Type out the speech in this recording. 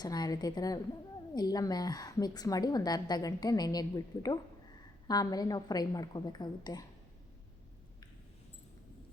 ಚೆನ್ನಾಗಿರುತ್ತೆ. ಈ ಥರ ಎಲ್ಲ ಮಿಕ್ಸ್ ಮಾಡಿ ಒಂದು ಅರ್ಧ ಗಂಟೆ ನೆನೆಯಕ್ಕೆ ಬಿಟ್ಬಿಟ್ಟು ಆಮೇಲೆ ನಾವು ಫ್ರೈ ಮಾಡ್ಕೋಬೇಕಾಗುತ್ತೆ.